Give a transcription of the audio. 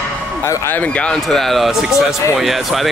I haven't gotten to that success point yet, so I think.